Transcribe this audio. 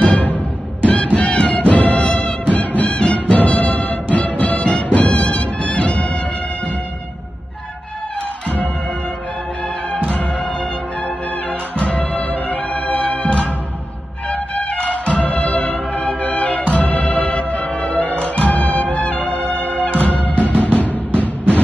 (no speech)